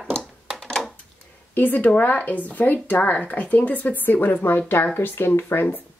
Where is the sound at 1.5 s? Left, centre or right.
Left.